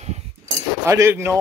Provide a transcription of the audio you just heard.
I didn't know.